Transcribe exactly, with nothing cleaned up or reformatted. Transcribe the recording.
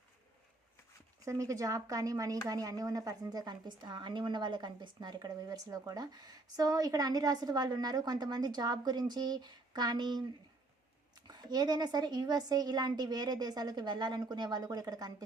So మీకు job కానీ money కానీ అన్నీ ఉన్న పర్సన్సే కనిపిస్తా అన్నీ ఉన్న వాళ్ళే కనిపిస్తున్నారు ఇక్కడ వ్యూవర్స్లో కూడా. సో ఇక్కడ అన్ని రాసుల వాళ్ళు ఉన్నారు. కొంతమంది జాబ్ గురించి కానీ ఏదైనా సరే యూఎస్ఏ ఇలాంటి వేరే దేశాలకు వెళ్ళాలనుకునే వాళ్ళు కూడా ఇక్కడ కనిపిస్తున్నారు.